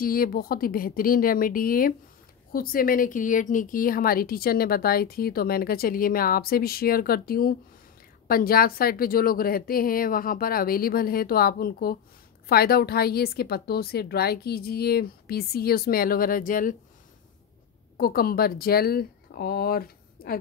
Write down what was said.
ये बहुत ही बेहतरीन रेमेडी है, ख़ुद से मैंने क्रिएट नहीं की, हमारी टीचर ने बताई थी, तो मैंने कहा चलिए मैं आपसे भी शेयर करती हूँ। पंजाब साइड पे जो लोग रहते हैं वहाँ पर अवेलेबल है, तो आप उनको फ़ायदा उठाइए। इसके पत्तों से ड्राई कीजिए, पीसिए, उसमें aloe vera gel, cucumber jail और।